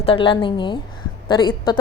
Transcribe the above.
तडला नाही आहे. तर इतपत.